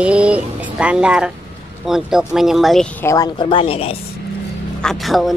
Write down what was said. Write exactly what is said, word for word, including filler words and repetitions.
Standar untuk menyembelih hewan kurban ya guys, atau.